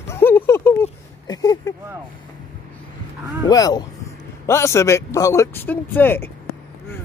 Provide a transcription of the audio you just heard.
Well, that's a bit bollocks, isn't it?